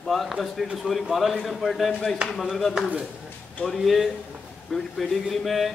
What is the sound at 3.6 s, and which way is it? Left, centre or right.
Speech, centre.